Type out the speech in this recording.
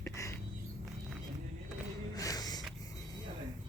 นี่อะไร